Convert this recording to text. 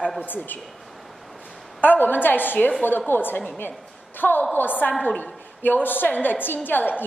而不自觉。而我们在学佛的过程里面，透过三不离，由圣人的经教的。